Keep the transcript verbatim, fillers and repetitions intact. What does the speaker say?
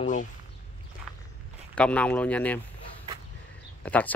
Luôn, công nông luôn nha anh em. Thật.